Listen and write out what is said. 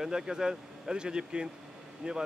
Rendelkezel. Ez is egyébként nyilván.